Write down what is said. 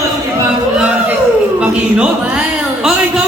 Ibang klase si Makino. Wild. Okay, go.